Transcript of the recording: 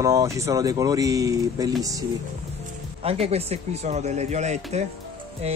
Ci sono dei colori bellissimi. Anche queste qui sono delle violette.